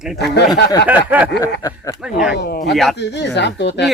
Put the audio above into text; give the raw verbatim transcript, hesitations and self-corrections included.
ในถุง มันอยากเกลียด ที่ที่สามตัวแตก